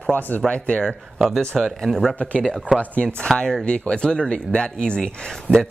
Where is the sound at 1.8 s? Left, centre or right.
Centre.